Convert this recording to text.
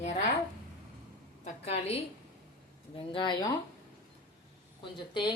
இறா, தக்காளி, வெங்காயம், கொஞ்சம்.